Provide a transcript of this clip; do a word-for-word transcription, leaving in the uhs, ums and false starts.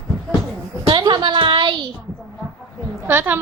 เอิร์ธทำอะไร เอิร์ธทำ